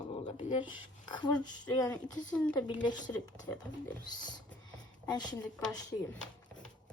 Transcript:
Olabilir. Kıvırcık, yani ikisini de birleştirip de yapabiliriz. Ben şimdi başlayayım.